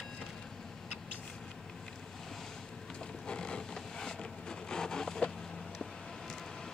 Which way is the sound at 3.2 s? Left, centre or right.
Left.